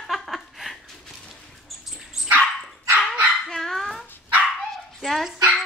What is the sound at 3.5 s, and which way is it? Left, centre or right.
Dog, centre.